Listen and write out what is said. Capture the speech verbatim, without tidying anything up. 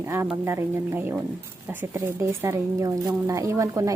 Amag na rin yun ngayon. Kasi three days na rin yun. Yung naiwan ko na.